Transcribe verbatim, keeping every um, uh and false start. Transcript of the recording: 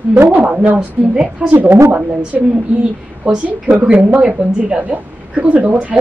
음. 너무 만나고 싶은데 사실 너무 만나기 싫고 음. 이것이 결국 욕망의 본질이라면 그것을 너무 잘